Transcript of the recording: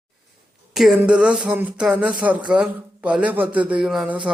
കേന്ദ്ര സംസ്ഥാന സർക്കാർ പല പദ്ധതികളാണ്.